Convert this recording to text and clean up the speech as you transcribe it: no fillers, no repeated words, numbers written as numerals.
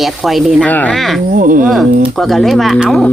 ข่อยนี่นะ เออ ข่อยก็เลยว่า เอ้า